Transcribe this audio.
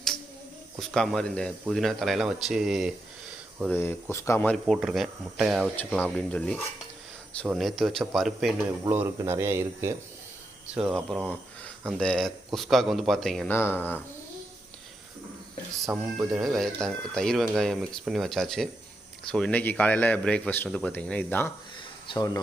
குஸ்கா மாதிரி இந்த புதினா தலையெல்லாம் வச்சு ஒரு குஸ்கா மாதிரி போட்டிருக்கேன், முட்டையாக வச்சுக்கலாம் அப்படின்னு சொல்லி. ஸோ நேற்று வச்ச பருப்பே இன்னும் இவ்வளோ இருக்குது, நிறையா இருக்குது. ஸோ அப்புறம் அந்த குஸ்காவுக்கு வந்து பார்த்திங்கன்னா சம்பு தயிர் வெங்காயம் மிக்ஸ் பண்ணி வச்சாச்சு. ஸோ இன்றைக்கி காலையில் பிரேக்ஃபாஸ்ட் வந்து பார்த்திங்கன்னா இதுதான். ஸோ.